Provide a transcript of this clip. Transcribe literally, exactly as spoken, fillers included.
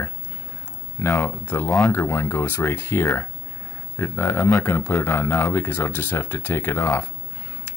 Now the longer one goes right here. It, I, I'm not gonna put it on now because I'll just have to take it off.